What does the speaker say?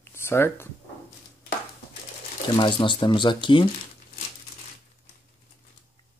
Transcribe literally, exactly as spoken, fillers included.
Certo? O que mais nós temos aqui?